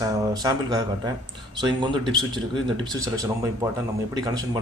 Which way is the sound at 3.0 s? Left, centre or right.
Centre.